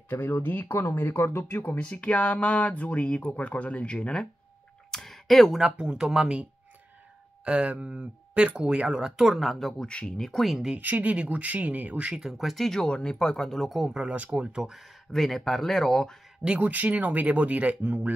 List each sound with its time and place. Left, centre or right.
0.1 s speech: left
1.8 s speech: left
4.9 s a sound: centre
5.6 s speech: right
7.4 s speech: right; by 9.8 s centre
9.8 s speech: left
10.1 s speech: centre
10.8 s speech: right
12.1 s speech: centre
12.4 s speech: centre
12.8 s speech: centre
13.8 s speech: right
14.6 s speech: centre
16.5 s speech: right